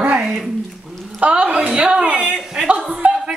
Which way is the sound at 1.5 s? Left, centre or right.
Right.